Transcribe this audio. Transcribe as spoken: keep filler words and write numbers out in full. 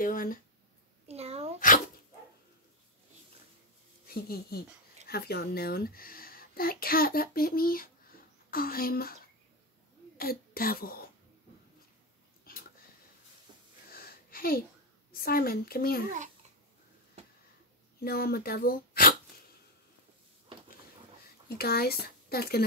Doing? No. Have y'all known that cat that bit me? I'm a devil. Hey, Simon, come here. What? You know I'm a devil? You guys, that's gonna